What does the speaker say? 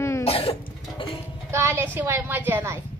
काल्याशिवाय मजा नाही.